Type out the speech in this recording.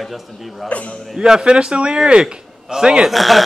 Justin Bieber. I don't know the name. You got to finish the lyric. Oh. Sing it.